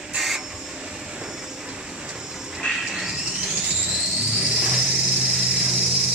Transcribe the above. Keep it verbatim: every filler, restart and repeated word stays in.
(no speech)